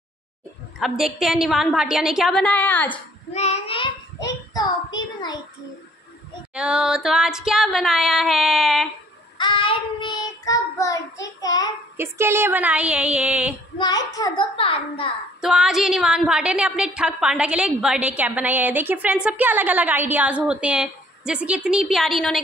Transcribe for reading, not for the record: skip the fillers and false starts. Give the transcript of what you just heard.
अब देखते हैं निवान भाटिया ने क्या बनाया आज। मैंने एक टोपी बनाई थी। तो आज क्या बनाया है? I make a birthday cap. किसके लिए बनाई है ये? My thug panda. तो आज ये निवान भाटिया ने अपने ठग पांडा के लिए एक बर्थडे कैप बनाई है। देखिए फ्रेंड्स, सबके अलग अलग आइडियाज़ होते हैं। जैसे कि इतनी प्यारी इन्होंने।